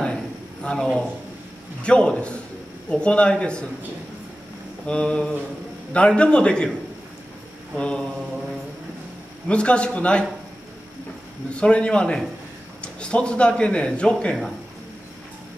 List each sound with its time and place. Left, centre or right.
0.0 s a sound: centre
1.8 s a man's voice: centre
4.8 s a man's voice: centre
7.7 s a man's voice: centre
9.5 s a man's voice: centre
11.6 s a man's voice: centre